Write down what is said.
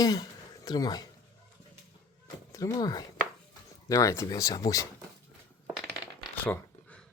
Тримай. Тримай. Давай я тебе оце, Бусь. Що?